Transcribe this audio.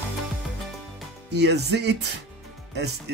Ihr seht, es